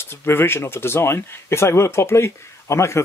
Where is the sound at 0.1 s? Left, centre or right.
Left.